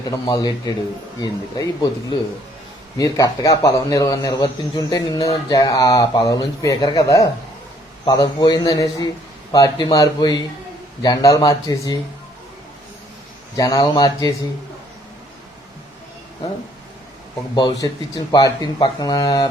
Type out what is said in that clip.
తిట్టడం మొదలెట్టాడు. ఎందుకురా ఈ బతుకులు? మీరు కరెక్ట్గా ఆ పదవి నిర్వర్తించుంటే నిన్ను ఆ పదవి నుంచి పీకరు కదా. పదవి పోయిందనేసి పార్టీ మారిపోయి జెండాలు మార్చేసి జనాలు మార్చేసి ఒక భవిష్యత్తు ఇచ్చిన పార్టీని పక్కన.